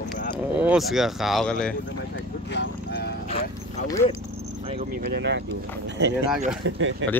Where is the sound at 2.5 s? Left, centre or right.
Left.